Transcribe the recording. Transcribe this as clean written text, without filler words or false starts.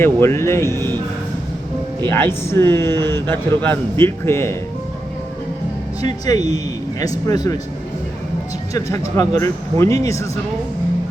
원래 이 아이스가 들어간 밀크에 실제 이 에스프레소를 직접 착즙한 거를 본인이 스스로.